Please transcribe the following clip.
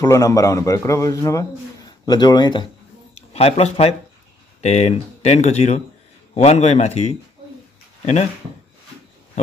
ठुलो नम्बर आउनु पऱ्यो, कुरा बुझ्नुभयो? ल जोडौँ है त। 5 + 5 10, 10को 0, 1 गयो माथि हैन।